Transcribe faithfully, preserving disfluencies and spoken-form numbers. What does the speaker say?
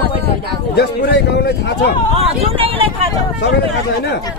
देश पुरै गाउँलाई थाहा छ, सबैलाई थाहा छ होइन?